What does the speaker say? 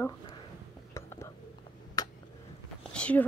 She's